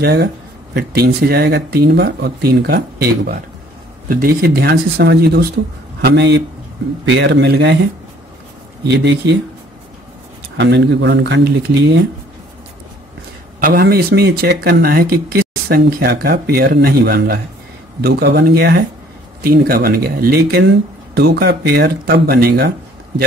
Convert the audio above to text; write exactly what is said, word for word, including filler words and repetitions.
जाएगा, फिर तीन से जाएगा तीन बार और तीन का एक बार। तो देखिए ध्यान से समझिए दोस्तों, हमें ये पेयर मिल गए हैं। ये देखिए हमने इनके गुणनखंड लिख लिए हैं। अब हमें इसमें ये चेक करना है कि किस संख्या का पेयर नहीं बन रहा है। दो का बन गया है, तीन का बन गया है, लेकिन दो का पेयर तब बनेगा जब।